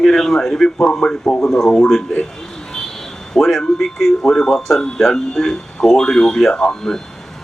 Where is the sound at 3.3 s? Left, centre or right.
Centre.